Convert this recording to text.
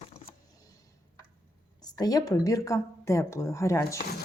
Стає пробірка теплою, гарячою.